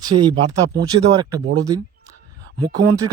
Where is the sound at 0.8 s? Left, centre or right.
Centre.